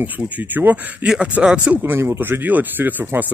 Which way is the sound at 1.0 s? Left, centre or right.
Centre.